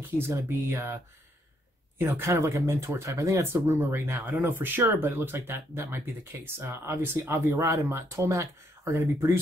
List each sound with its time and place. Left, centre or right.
0.0 s speech: right
2.0 s speech: right